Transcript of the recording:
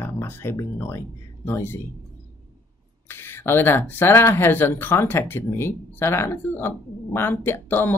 Must have been noisy. គេថា Sarah hasn't contacted me. Sarah ហ្នឹងគឺអត់បានតាក់ទងមក។